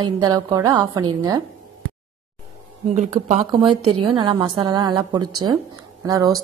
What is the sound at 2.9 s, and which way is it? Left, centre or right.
A woman's voice, right.